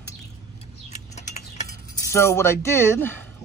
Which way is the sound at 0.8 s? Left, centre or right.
Centre.